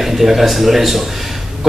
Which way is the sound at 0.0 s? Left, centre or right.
Centre.